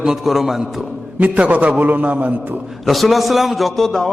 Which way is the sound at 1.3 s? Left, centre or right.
Right.